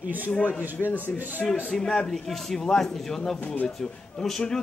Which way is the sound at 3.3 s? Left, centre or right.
Left.